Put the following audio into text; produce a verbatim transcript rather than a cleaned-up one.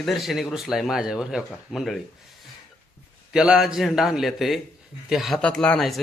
दर्शनिक रुसलाय माझ्यावर. हे का मंडळी, त्याला झेंडा आणले ते ते हातातला आणायचं.